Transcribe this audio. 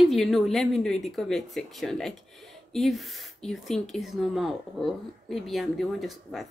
If you know, let me know in the comment section. Like, if you think it's normal or maybe I'm the one just over.